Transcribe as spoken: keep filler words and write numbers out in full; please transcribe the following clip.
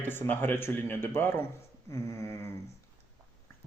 На гарячу лінію Д Б Р.